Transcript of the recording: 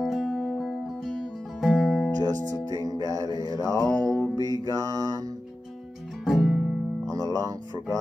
Just to think that it all begun on a long forgotten.